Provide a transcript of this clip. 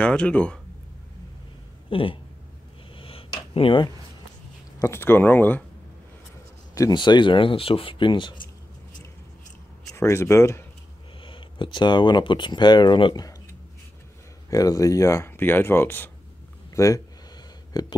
Charge it or yeah. Anyway, nothing's gone wrong with it. Didn't seize or anything, it still spins. Free as a bird. But when I put some power on it out of the big 8 volts there, it blew.